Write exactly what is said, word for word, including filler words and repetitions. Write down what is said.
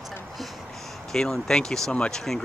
So. Caitlin, thank you so much.